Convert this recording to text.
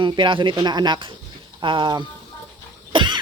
Piraso nito na anak.